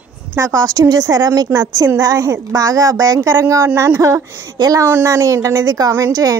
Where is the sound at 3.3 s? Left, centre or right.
Right.